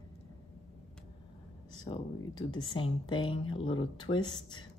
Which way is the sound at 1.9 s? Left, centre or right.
Centre.